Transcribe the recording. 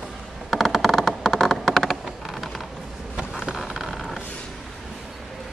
(no speech)